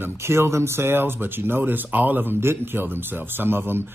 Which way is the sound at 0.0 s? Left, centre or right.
Right.